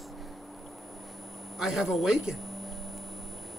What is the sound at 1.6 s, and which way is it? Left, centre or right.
Speech, centre.